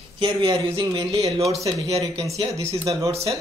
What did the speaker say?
Here we are using mainly a load cell. Here you can see this is the load cell.